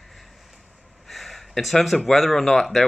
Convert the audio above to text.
In terms of whether or not there